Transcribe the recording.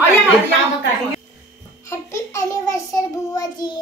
Happy anniversary बुआ जी।